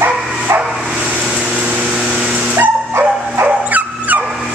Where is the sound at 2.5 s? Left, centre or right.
Right.